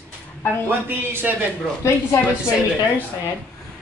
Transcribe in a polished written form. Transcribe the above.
Ang 27, bro. 27 square meters. Ayan.